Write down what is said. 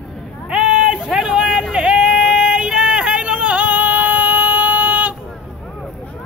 أشهد أن لا إله إلا الله.